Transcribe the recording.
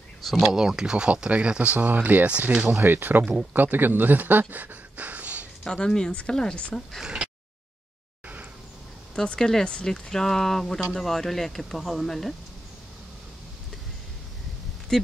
Som alle ordentlige forfattere, Grete, så leser de sånn høyt fra boka til kundene sine. Ja, det er mye en skal lære seg. Da skal jeg lese litt fra hvordan det var å leke på Halle Mølle. De